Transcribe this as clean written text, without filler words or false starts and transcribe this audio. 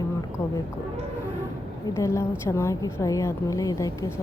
ಮಾಡ್ಕೋಬೇಕು. ಇದೆಲ್ಲವೂ ಚೆನ್ನಾಗಿ ಫ್ರೈ ಆದಮೇಲೆ ಇದಕ್ಕೆ.